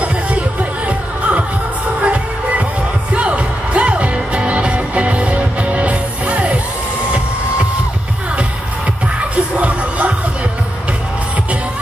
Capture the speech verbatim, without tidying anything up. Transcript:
Let's see you break it. Uh. Go, go. Hey. Uh, I just wanna love you.